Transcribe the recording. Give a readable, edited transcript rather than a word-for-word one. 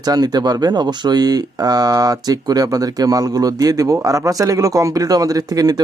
চান নিতে পারবেন। অবশ্যই চেক করে আপনাদেরকে মালগুলো দিয়ে দিব। আর আপনারা চাইলে এগুলো কমপ্লিটও আমাদের থেকে নিতে।